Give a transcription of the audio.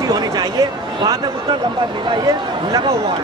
होनी चाहिए, वहाँ तक उतना लंबा मेला ये लगा हुआ है।